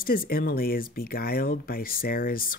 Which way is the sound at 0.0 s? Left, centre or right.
Left.